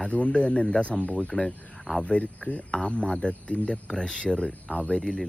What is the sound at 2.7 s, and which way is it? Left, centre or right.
Speech, left.